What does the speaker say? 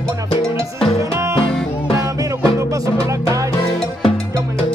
Una figura sensacional, la miro cuando paso por la calle. Yo me la